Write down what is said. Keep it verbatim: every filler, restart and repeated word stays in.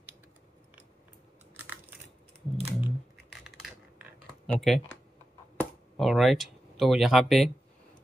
Okay, alright, तो यहाँ पे।